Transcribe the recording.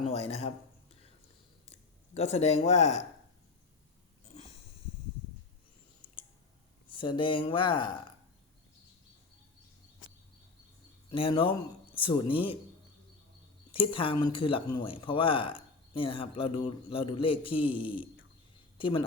หน่วยนะครับ ก็แสดงว่า แนวโน้มสูตรนี้ ทิศทางมันคือหลักหน่วย เพราะว่านี่นะครับเราดูเลขที่มัน